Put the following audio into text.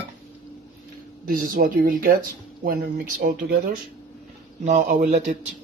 This is what we will get when we mix all together. Now I will let it